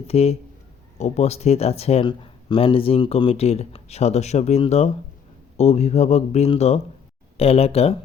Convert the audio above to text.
উপস্থিত আছেন ম্যানেজিং কমিটির সদস্যবৃন্দ, অভিভাবকবৃন্দ, এলাকা।